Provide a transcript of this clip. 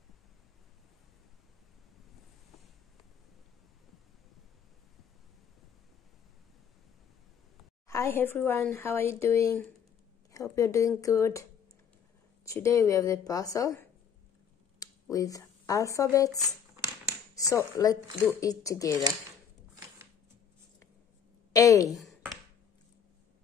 Hi everyone, how are you doing? Hope you're doing good. Today we have the puzzle with alphabets, so let's do it together. A.